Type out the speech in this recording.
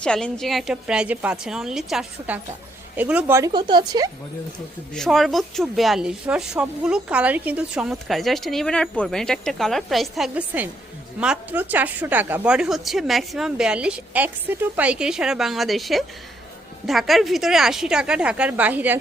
Challenging একটা প্রাইজে পাচ্ছেন, অনলি 400 টাকা। এগুলো বডি কত আছে? সর্বোচ্চ 42। আর সবগুলো কালারই কিন্তু চমৎকার, জাস্ট নেবেন আর পরবেন। এটা একটা কালার, প্রাইস থাকবে সেম, মাত্র 400 টাকা। বডি হচ্ছে ম্যাক্সিমাম 42। এক সেটও পাইকারি সারা বাংলাদেশে। ঢাকার ভিতরে 80 টাকা, ঢাকার বাহিরে।